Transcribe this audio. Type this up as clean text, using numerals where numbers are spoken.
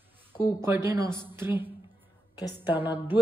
Comunque dei nostri che stanno a 2.